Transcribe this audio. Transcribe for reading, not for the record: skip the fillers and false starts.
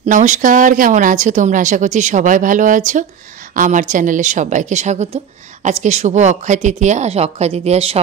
নমস্কার, কেমন আছো তোমরা? আশা করছি সবাই ভালো আছো। আমার চ্যানেলে সবাইকে স্বাগত। আজকে শুভ অক্ষয় তৃতীয়া। অক্ষয় তৃতীয়া।